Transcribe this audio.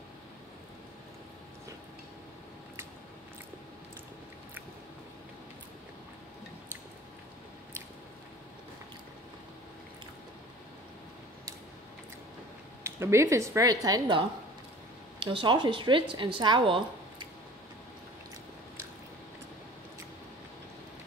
The beef is very tender. The sauce is rich and sour.